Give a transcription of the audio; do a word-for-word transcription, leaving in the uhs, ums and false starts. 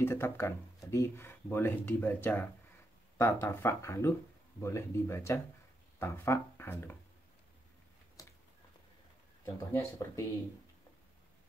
Ditetapkan. Jadi boleh dibaca tatafa'alu, boleh dibaca tafa'alu. Contohnya seperti.